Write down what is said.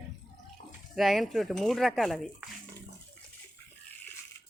Dragon fruit మూడు రకాలు అవి.